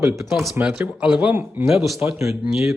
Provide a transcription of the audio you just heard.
15 метрів, але вам недостатньо однієї.